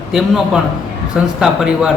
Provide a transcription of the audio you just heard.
તેમનો પણ સંસ્થા પરિવાર.